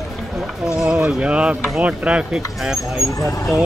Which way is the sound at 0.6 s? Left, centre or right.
Centre.